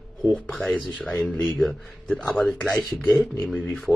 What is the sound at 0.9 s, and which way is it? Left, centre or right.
Speech, centre.